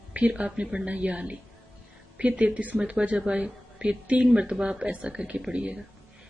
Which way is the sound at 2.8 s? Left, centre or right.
Right.